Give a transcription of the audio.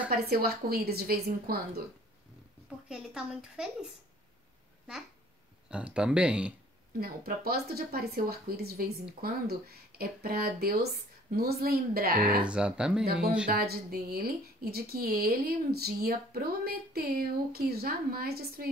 Aparecer o arco-íris de vez em quando? Porque ele tá muito feliz, né? Ah, também. Não, o propósito de aparecer o arco-íris de vez em quando é para Deus nos lembrar da bondade dele e de que ele um dia prometeu que jamais destruiria.